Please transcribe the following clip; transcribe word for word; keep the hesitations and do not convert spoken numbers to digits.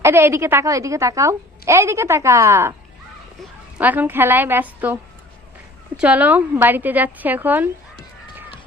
এদিকে তাকাও, এদিকে তাকাও, এইদিকে তাকা। এখন খেলায় ব্যস্ত। চলো বাড়িতে যাচ্ছি এখন।